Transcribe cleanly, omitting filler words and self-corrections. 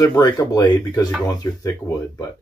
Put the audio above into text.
Break a blade because you're going through thick wood, but